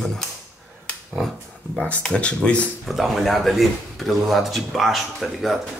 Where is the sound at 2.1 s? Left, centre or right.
Centre.